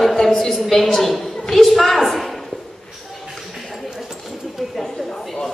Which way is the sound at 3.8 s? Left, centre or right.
Centre.